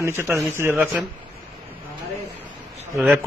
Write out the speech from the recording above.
নিচেটা নিচে যেটা রাখছেন। র্যাপ।